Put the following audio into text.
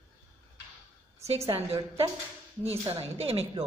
84'te Nisan ayında emekli oldum.